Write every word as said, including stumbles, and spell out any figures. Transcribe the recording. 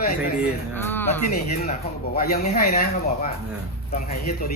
นิสัยดี แล้วที่นี่เห็นน่ะเขาก็บอกว่ายังไม่ให้นะเขาบอกว่า เออ ต้องให้เฮ็ดตัว